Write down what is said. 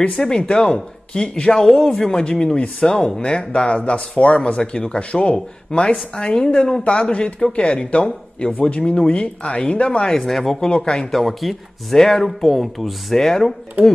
Perceba então que já houve uma diminuição, né, das formas aqui do cachorro, mas ainda não está do jeito que eu quero. Então eu vou diminuir ainda mais, né? Vou colocar então aqui 0.01.